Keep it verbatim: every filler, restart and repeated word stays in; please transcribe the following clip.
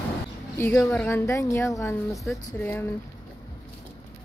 Үйге барғанда не алғанымызды түсіремін.